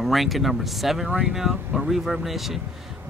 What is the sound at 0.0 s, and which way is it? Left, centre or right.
A man's voice, centre.